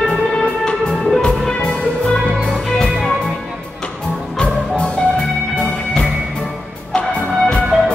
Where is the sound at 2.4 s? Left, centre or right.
Centre.